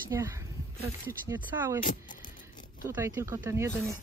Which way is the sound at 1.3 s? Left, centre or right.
Centre.